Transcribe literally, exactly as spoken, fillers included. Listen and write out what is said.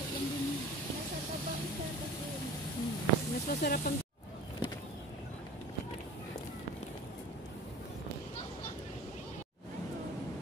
Nasa tabang siya kasi. Hmm. Mas masarap ang